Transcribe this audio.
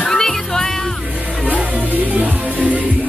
분위기 좋아요.